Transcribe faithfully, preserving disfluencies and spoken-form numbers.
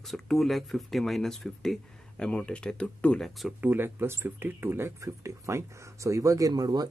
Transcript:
So two lakh fifty minus fifty amount ಎಷ್ಟಾಯಿತು? Two lakh. So two lakh plus fifty, two lakh fifty. Fine. So ಇವಾಗ ಏನು ಮಾಡುವ?